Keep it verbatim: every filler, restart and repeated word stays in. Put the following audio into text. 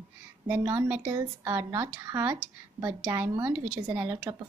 The non-metals are not hard, but diamond, which is an allotrope of